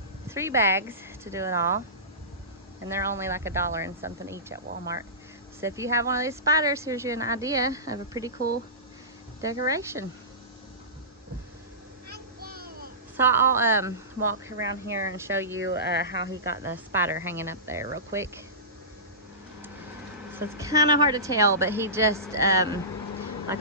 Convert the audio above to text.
3 bags to do it all. And they're only like $1 and something each at Walmart. So if you have one of these spiders, here's you an idea of a pretty cool decoration. So I'll walk around here and show you how he got the spider hanging up there real quick. So it's kind of hard to tell, but he just like